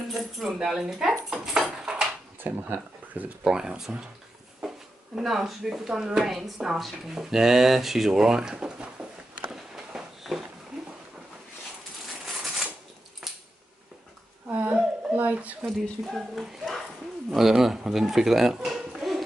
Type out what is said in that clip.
The room, darling, okay? I'll take my hat because it's bright outside. And now, should we put on the reins? No, she can. Yeah, she's all right. Lights, how do you switch off the lights? I don't know, I didn't figure that out.